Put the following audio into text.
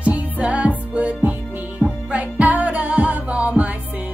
Jesus would lead me right out of all my sin.